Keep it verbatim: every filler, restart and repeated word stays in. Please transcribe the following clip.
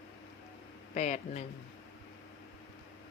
แปดหนึ่ง